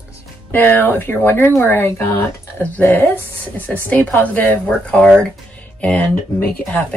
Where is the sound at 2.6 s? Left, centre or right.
Left.